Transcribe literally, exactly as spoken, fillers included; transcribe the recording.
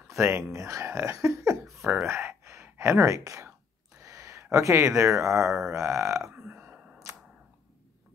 Thing for Henrik. Okay, there are uh,